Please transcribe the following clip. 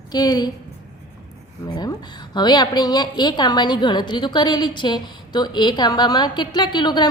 કેરી, બરાબર? હવે આપણે અહીંયા એક આંબાની ગણતરી તો કરેલી જ છે, તો એક આંબામાં કેટલા કિલોગ્રામ?